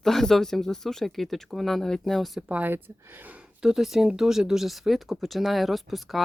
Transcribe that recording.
Зовсім засушує квіточку, вона навіть не осипається. Тут ось він дуже-дуже швидко починає розпускати.